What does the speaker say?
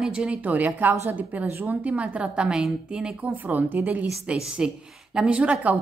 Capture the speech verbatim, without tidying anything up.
I genitori a causa di presunti maltrattamenti nei confronti degli stessi. La misura cautelare.